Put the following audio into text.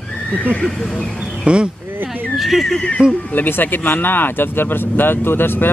Lebih sakit mana? Jatuh dari sepeda.